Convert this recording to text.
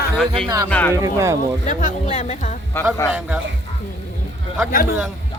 ซื้อข้างหน้า ซื้อข้างหน้าหมด แล้วพักโรงแรมไหมคะ พักแรมครับ พักในเมือง